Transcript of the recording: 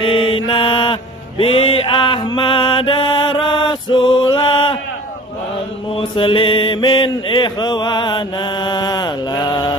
Bi Ahmad Rasulah wal muslimin ikhwana la.